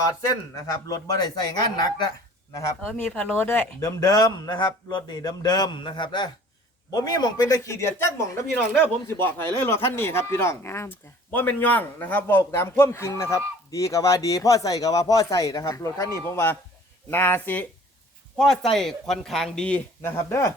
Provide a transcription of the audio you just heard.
อดเส้นนะครับรถบ่ได้ใส่งานหนักนะครับ โอ้ยมีพะโล้ด้วย เดิมๆนะครับรถนี่เดิมๆนะครับนะ บ่มีหม่องเป็นตะขี้เดียดจักหม่องนะพี่น้องเด้อผมสิบอกให้เลยรถคันนี้ครับพี่น้อง งามจ้ะ บ่แม่นย่องนะครับบอกตามความจริงนะครับ ดีกับว่าดีพ่อใส่กับว่าพ่อใส่นะครับรถคันนี้ผมว่า นาสิ พ่อใส่ค่อนข้างดีนะครับเด้อ